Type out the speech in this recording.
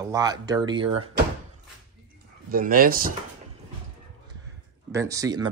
A lot dirtier than this. Bench seat in the